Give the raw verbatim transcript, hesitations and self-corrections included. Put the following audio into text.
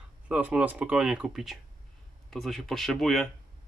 Teraz można spokojnie kupić to, co się potrzebuje.